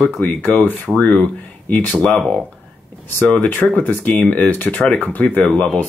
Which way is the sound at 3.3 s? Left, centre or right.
Left.